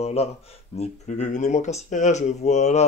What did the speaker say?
Voilà, ni plus ni moins qu'un siège, voilà.